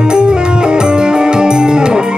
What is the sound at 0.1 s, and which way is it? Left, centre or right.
Music, right.